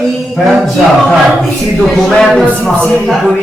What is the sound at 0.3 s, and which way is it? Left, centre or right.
Music, centre.